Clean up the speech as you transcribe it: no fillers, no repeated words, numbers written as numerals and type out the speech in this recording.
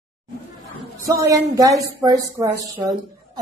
So ayan guys, first question.